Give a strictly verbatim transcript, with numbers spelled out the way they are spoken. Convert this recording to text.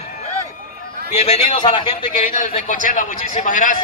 Bienvenidos a la gente que viene desde Coachella, muchísimas gracias.